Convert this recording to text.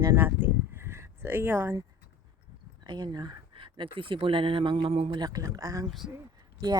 Na natin. So, ayun. Ayan na. Nagsisimula na namang mamumulaklak ang Yeah.